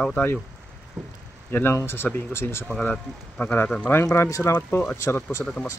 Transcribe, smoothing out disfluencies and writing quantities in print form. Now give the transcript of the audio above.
Tayo. Yan lang sasabihin ko sa inyo sa pangkalahatan. Maraming maraming salamat po at shoutout po sa lahat ng mas.